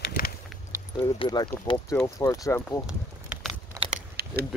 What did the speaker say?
A little bit like a bobtail, for example. In